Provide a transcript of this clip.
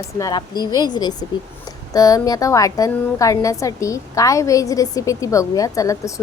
असणार आपली veg recipe. तर मी आता वाटण काढण्यासाठी काय व्हेज रेसिपी ती बघूया. चला तर.